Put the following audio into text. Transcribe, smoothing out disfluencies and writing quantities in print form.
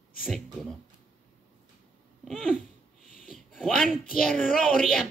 Seggono. Quanti errori.